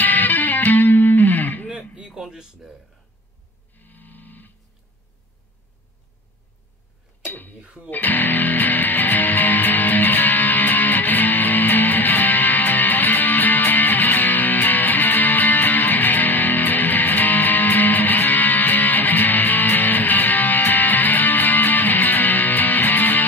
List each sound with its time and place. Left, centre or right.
0.0 s music: left
1.7 s a sound: right
2.1 s speech: centre
3.7 s music: left
7.6 s speech: right
7.9 s music: left